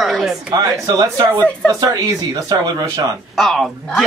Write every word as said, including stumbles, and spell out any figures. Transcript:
All right, so let's start with let's start easy. Let's start with Roshan. Oh,